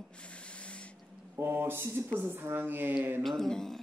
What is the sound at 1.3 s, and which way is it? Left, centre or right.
Speech, right.